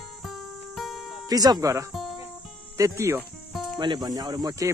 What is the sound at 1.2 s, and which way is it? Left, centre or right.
Speech, right.